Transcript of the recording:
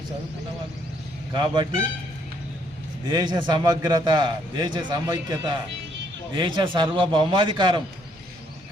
చదువుకున్న వాళ్ళు. కాబట్టి దేశ సమగ్రత, దేశ సమైక్యత, దేశ సార్వభౌమాధికారం.